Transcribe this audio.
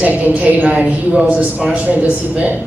Protecting K9 Heroes is sponsoring this event.